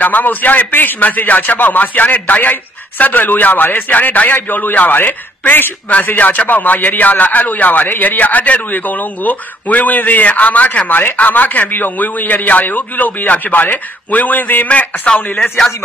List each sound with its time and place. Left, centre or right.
0.0 s a man's voice: left
5.9 s a man's voice: left
15.3 s speech: centre